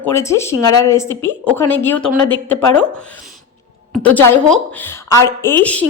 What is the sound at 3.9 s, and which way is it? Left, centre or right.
A woman's voice, centre.